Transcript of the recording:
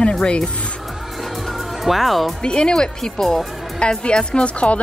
Race. Wow. The Inuit people, as the Eskimos call them.